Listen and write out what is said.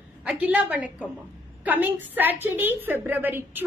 Akila வணக்கம். Coming Saturday, February.